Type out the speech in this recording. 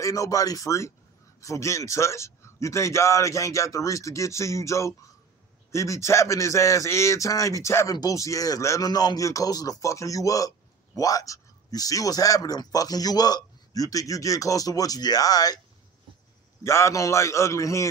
Ain't nobody free from getting touched. You think God ain't got the reach to get to you, Joe? He be tapping his ass every time. He be tapping Boosie ass. Letting him know I'm getting closer to fucking you up. Watch. You see what's happening. I'm fucking you up. You think you getting close to what you... Yeah, all right. God don't like ugly hands.